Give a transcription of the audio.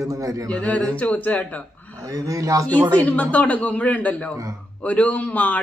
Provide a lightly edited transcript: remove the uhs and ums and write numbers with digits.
കാര്യമാണ്. ഞാൻ വെറുതെ ചോദിച്ചതാട്ടോ. അതായത് ലാസ്റ്റ് ഈ സിനിമ തുടങ്ങുമ്പോഴുണ്ടല്ലോ ഒരു.